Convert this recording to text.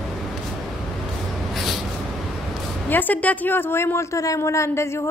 የስደት ህይወት ወይ ሞልቶ ላይ ሞላ እንደዚህ።